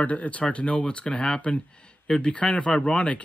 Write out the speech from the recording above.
It's hard to know what's going to happen. It would be kind of ironic.